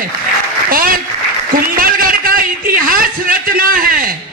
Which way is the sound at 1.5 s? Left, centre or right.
Right.